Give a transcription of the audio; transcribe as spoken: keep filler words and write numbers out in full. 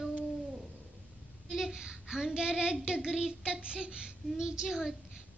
Hundred degree तक से नीचे हो।